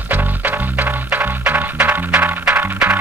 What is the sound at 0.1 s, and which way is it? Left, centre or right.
Music, right.